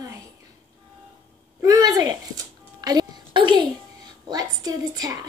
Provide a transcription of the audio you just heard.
Wait 1 second. Okay, let's do the task.